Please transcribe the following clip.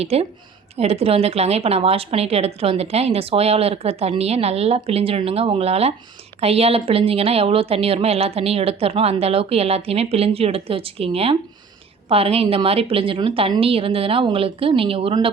எடுத்துகிட்டு வந்துக்கலாங்க. இப்போ நான் வாஷ் பண்ணிவிட்டு எடுத்துகிட்டு வந்துட்டேன். இந்த சோயாவில் இருக்கிற தண்ணியை நல்லா பிழிஞ்சிடணுங்க. உங்களால் கையால் பிழிஞ்சிங்கன்னா எவ்வளோ தண்ணி வருமோ எல்லா தண்ணியும் எடுத்துடணும். அந்த அளவுக்கு எல்லாத்தையுமே பிழிஞ்சு எடுத்து வச்சுக்கிங்க. பாருங்கள், இந்த மாதிரி பிழிஞ்சிடணும். தண்ணி இருந்ததுன்னா உங்களுக்கு நீங்கள் உருண்டை.